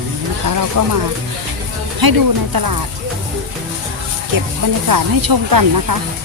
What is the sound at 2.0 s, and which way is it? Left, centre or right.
Speech, right.